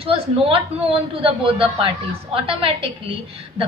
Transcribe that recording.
Was not known to the both the parties. Automatically the